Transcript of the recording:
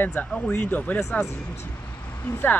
Okuyinto vele sazi ukuthi.